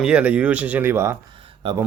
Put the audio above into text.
ရေးကလည်းရိုးရိုးရှင်းရှင်းလေးပါ။ဗ